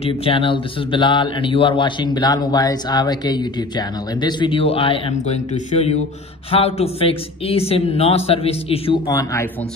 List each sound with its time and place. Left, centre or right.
0.0 s speech: left